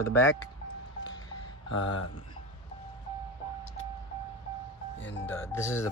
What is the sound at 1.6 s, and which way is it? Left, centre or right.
Speech, left.